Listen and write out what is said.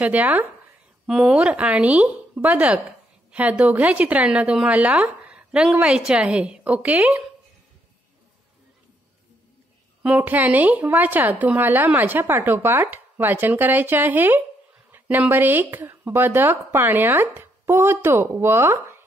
द्या. मोर आणि बदक ह्या दोघ्या चित्रांना तुम्हाला रंगवायचे आहे. ओके, मोठ्याने वाचा. तुम्हाला माझ्या पाठोपाठ वाचन करायचे आहे. नंबर 1, बदक पाण्यात पोहतो व.